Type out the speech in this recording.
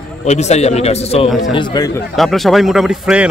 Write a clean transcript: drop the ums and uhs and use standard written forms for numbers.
ওই ভিসাই আমেরিকা আসছে। So is very good. তো আপনারা সবাই মোটামুটি ফ্রেন্ড।